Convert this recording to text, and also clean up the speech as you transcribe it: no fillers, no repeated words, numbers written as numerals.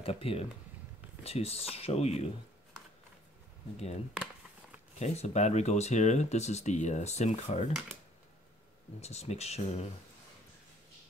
Up here to show you again. Okay, so battery goes here. This is the SIM card. And just make sure.